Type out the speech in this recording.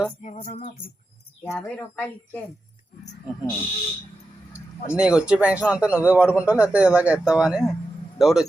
50 రూపాయలు ఇచ్చాను. నీకు వచ్చే పెన్షన్ అంతా నువ్వే వాడుకుంటావు లేకపోతే ఇలాగ ఎత్తావా అని డౌట్.